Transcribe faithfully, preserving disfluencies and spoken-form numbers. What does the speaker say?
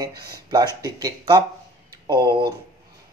Plastic के cup और।